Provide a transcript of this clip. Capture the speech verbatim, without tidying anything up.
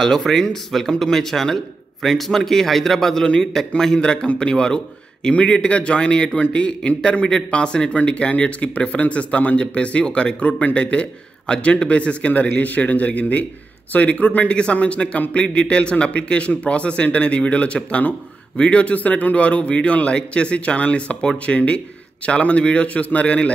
Hello friends, welcome to my channel. Friends, మనకి హైదరాబాద్లోని tech Mahindra company వారు ఇమీడియట్గా జాయిన్ అయ్యేటువంటి ఇంటర్మీడియట్ పాస్ అయినటువంటి క్యాండిడేట్స్కి ప్రిఫరెన్స్ ఇస్తామని చెప్పేసి ఒక రిక్రూట్మెంట్ అయితే అర్జెంట్ బేసిస్ కింద రిలీజ్ చేయడం జరిగింది. సో ఈ రిక్రూట్మెంట్కి సంబంధించిన complete details and application process ఏంటనేది ఈ వీడియోలో చెప్తాను. వీడియో చూస్తున్నటువంటి వారు వీడియోని లైక్ చేసి ఛానల్ని సపోర్ట్ చేయండి. చాలామంది వీడియోస్ చూస్తున్నారు కానీ.